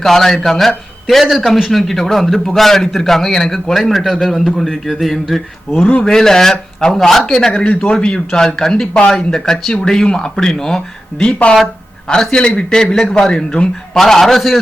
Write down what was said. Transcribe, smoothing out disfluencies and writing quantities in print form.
ஆளாயிருக்காங்க. தேர்தல் கமிஷனர் கிட்ட கூட வந்துட்டு புகார் அளித்திருக்காங்க, எனக்கு கொலை மிரட்டல்கள் வந்து கொண்டிருக்கிறது என்று. ஒருவேளை அவங்க ஆர்கே நகரில் தோல்வியுற்றால் கண்டிப்பா இந்த கட்சி உடையும் அப்படின்னும், தீபா அரசியலை விட்டே விலகுவார் என்றும் பல அரசியல்